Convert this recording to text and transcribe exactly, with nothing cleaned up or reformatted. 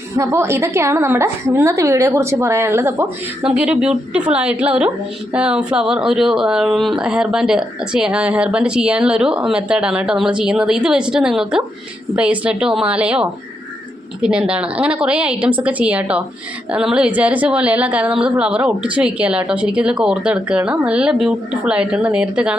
അപ്പോൾ ഇതൊക്കെയാണ് നമ്മുടെ ഇന്നത്തെ വീഡിയോയെക്കുറിച്ച് പറയാനുള്ളത്. അപ്പോൾ നമുക്കൊരു ബ്യൂട്ടിഫുൾ ആയിട്ടുള്ള ഒരു ഫ്ലവർ, ഒരു ഹെയർ ബാൻഡ് ചെയ്യാ ഹെയർ ബാൻഡ് ചെയ്യാനുള്ളൊരു മെത്തേഡാണ് കേട്ടോ നമ്മൾ ചെയ്യുന്നത്. ഇത് വെച്ചിട്ട് നിങ്ങൾക്ക് ബ്രേസ്ലെറ്റോ മാലയോ പിന്നെന്താണ് അങ്ങനെ കുറേ ഐറ്റംസ് ഒക്കെ ചെയ്യാം കേട്ടോ. നമ്മൾ വിചാരിച്ച പോലെയല്ല, കാരണം നമ്മൾ ഫ്ലവർ ഒട്ടിച്ച് വയ്ക്കുകയല്ല കേട്ടോ, ശരിക്കും ഇതിൽ കോർത്തെടുക്കുകയാണ്. നല്ല ബ്യൂട്ടിഫുൾ ആയിട്ടുണ്ട് നേരിട്ട് കാണാൻ.